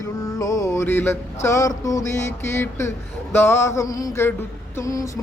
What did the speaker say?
ഉള്ളോരിലച്ചാർത്തു നീക്കിയിട്ട് ദാഹം കെടുത്തും.